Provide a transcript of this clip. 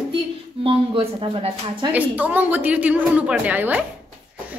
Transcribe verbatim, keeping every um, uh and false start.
कति महँगो छ तपाईँलाई थाहा छ नि? यस्तो महँगो तिर तिर्नु रुनु पर्ने आयो है।